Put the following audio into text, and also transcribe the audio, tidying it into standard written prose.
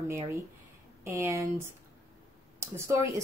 Mary. And the story is